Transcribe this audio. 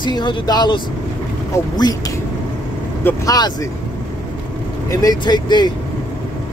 $1,800 a week deposit, and they take their